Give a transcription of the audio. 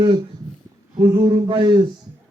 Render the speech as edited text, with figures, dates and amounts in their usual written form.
Huzurundayız.